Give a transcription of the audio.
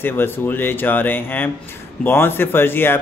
वसूले जा रहे हैं। बहुत से फर्जी ऐप।